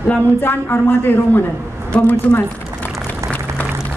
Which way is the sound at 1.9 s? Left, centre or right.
Left.